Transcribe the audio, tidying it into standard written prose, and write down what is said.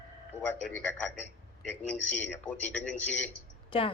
ผู้ว่าตัวนี้ก็คักเด้ เลข 14 เนี่ย ผู้ตีเป็น 14 จ้ะ